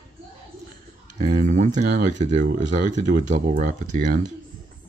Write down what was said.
And one thing I like to do is I like to do a double wrap at the end.